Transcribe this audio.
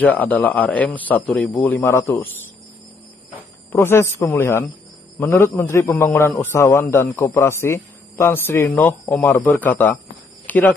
Adalah RM 1.500. Proses pemulihan, menurut Menteri Pembangunan Usahawan dan Koperasi Tan Sri Noh Omar berkata, kira.